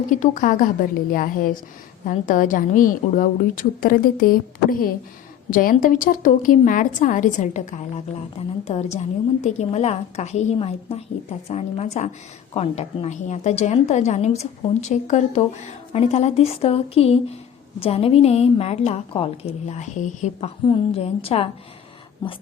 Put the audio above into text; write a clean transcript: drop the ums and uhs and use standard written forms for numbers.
की तू का घाबरलेली आहेस? त्यानंतर जान्हवी उडवाउडवीची उत्तरं देते. पुढे जयंत विचारतो की मॅडचा रिझल्ट काय लागला? त्यानंतर जान्हवी म्हणते की मला काहीही माहीत नाही, त्याचा आणि माझा कॉन्टॅक्ट नाही. आता जयंत जान्हवीचा फोन चेक करतो आणि त्याला दिसतं की जान्हवीने मॅडला कॉल केलेला आहे. हे पाहून जयंतच्या